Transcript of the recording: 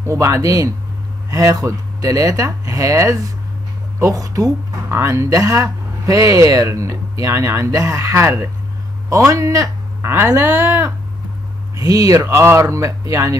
وبعدين هاخد 3 has، أخته عندها burn يعني عندها حرق، on على her arm يعني.